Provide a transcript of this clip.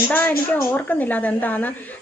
എനിക്ക് ഓർക്കുന്നില്ല അതെന്താന്ന്.